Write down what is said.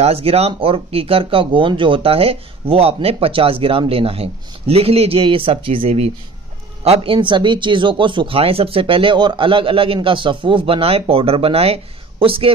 50 ग्राम और कीकर का गोंद जो होता है वो आपने 50 ग्राम लेना है। लिख लीजिए ये सब चीज़ें भी। अब इन सभी चीज़ों को सुखाएं सबसे पहले और अलग अलग इनका सफूफ बनाएं, पाउडर बनाएं। उसके